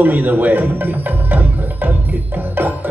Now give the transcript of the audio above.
Me the way.